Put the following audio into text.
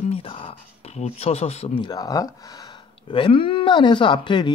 씁니다. 붙여서 씁니다. 웬만해서 앞에.